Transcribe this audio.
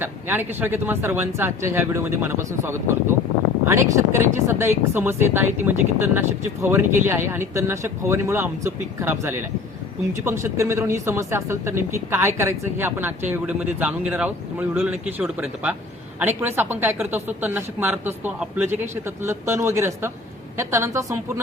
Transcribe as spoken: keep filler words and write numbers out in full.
मी आणि शेळके तुम्हा सर्वांचं आजच्या ह्या व्हिडिओमध्ये मनापासून स्वागत करतो. अनेक शेतकऱ्यांची सध्या एक समस्या येत आहे, ती म्हणजे की तणनाशकची फवारणी केली आहे आणि तणनाशक फवारणीमुळे आमचं पीक खराब झालेलं आहे. तुमची पण शेतकरी मित्रांनो ही समस्या असेल तर नेमकी काय करायचं हे आपण आजच्या ह्या व्हिडिओमध्ये जाणून घेणार आहोत. त्यामुळे व्हिडिओला नक्की शेवटपर्यंत पहा. अनेक वेळेस आपण काय करत असतो, तणनाशक मारत असतो. आपलं जे काही शेतातलं तण वगैरे असतं, ह्या तणांचा संपूर्ण.